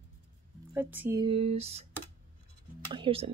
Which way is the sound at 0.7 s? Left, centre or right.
Centre.